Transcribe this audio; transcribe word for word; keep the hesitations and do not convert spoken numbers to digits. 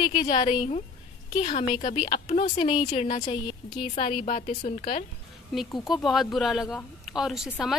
देके जा रही हूँ कि हमें कभी अपनों से नहीं चिढ़ना चाहिए। ये सारी बातें सुनकर निक्कू को बहुत बुरा लगा और उसे समझ।